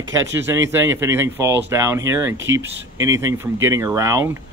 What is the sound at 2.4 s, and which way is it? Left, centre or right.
Speech, right.